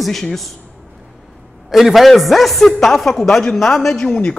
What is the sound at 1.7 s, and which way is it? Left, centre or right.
A man's voice, centre.